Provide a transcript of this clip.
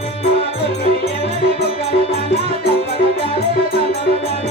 మా కొడుకుని ఎల్లని బుగ్గల దానా, దెబ్బకు జారుడు.